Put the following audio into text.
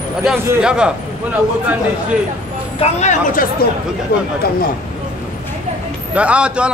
Adam, yaka. Kanga yango, tia stop. Kanga. Awa toza.